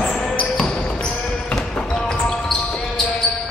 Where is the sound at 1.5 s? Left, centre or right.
Centre.